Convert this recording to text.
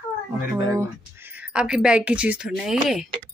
आपकी बैग की चीज़ थोड़ी ना है ये।